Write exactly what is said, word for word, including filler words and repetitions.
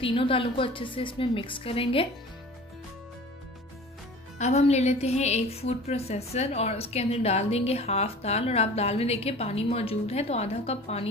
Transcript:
तीनों दालों को अच्छे से इसमें मिक्स करेंगे। अब हम ले लेते हैं एक फूड प्रोसेसर और उसके अंदर डाल देंगे हाफ दाल। और आप दाल में देखिए पानी मौजूद है तो आधा कप पानी।